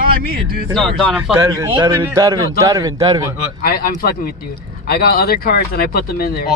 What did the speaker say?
I mean it, dude. It's yours. No, Don, I'm fucking with you. Donovan, Donovan, Donovan, Donovan, No, Donovan. What? I'm fucking with you. I got other cards and I put them in there.